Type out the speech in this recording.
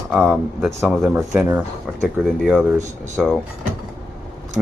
That some of them are thinner or thicker than the others. So.